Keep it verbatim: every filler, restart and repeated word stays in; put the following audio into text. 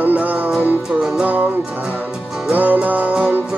Run on for a long time, run on.